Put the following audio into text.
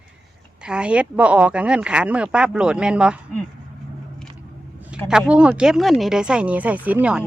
ถ้าเฮ็ดบ่ออกก็เงินขาดมือปั๊บโหลดแม่นบ่ อืม ถ้าผู้เฮาเก็บเงินนี่ได้ใช้หนี้ใช้สินย้อน